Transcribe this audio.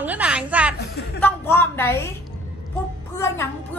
เงินหนังสัตว์ ต้องพร้อมได เพื่อหยัง เพื